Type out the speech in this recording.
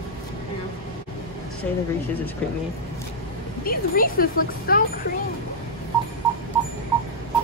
Say the Reese's is creamy. These Reese's look so creamy.